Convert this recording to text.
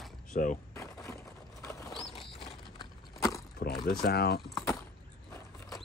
So put all this out.